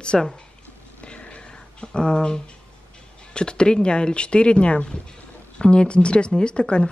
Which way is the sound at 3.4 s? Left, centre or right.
Left.